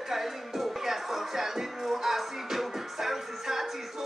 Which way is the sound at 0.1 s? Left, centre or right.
Centre.